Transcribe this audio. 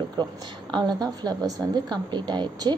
கொடுக்குறோம். அவ்வளோதான், ஃப்ளவர்ஸ் வந்து கம்ப்ளீட் ஆயிடுச்சு.